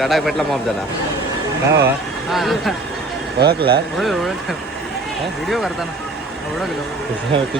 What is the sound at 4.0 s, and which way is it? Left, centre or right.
Speech, centre.